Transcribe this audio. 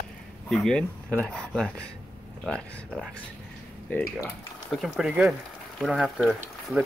You good? Relax, relax, relax, relax. There you go. Looking pretty good. We don't have to flip.